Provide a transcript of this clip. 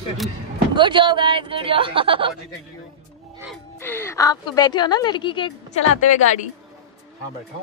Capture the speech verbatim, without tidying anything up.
Good job guys, good job. आप बैठे हो ना लड़की के चलाते हुए गाड़ी? हाँ बैठा हूँ।